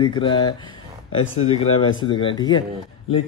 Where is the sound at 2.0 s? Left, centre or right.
Left.